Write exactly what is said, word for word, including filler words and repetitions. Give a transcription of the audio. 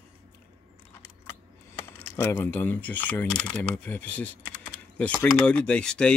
I have undone them, just showing you for demo purposes. They're spring loaded, they stay.